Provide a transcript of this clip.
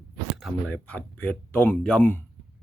จะทำอะไรผัดเผ็ดต้มยำ